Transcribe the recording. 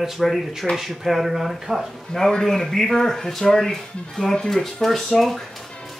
It's ready to trace your pattern on and cut. Now we're doing a beaver. It's already gone through its first soak.